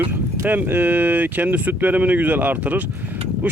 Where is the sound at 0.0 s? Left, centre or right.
Right.